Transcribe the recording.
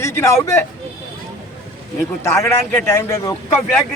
పీకినావు బే. నీకు తాగడానికే టైం లేదు. ఒక్క ఫ్యాక్టరీ.